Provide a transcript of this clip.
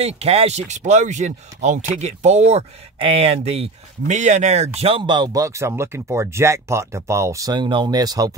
Cash explosion on ticket 4 and the Millionaire Jumbo Bucks. I'm looking for a jackpot to fall soon on this. Hopefully.